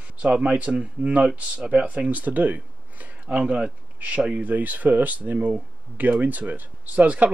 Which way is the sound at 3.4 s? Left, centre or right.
Centre.